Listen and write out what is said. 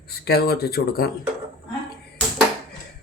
Stove കത്തിച്ച് കൊടുക്കാം.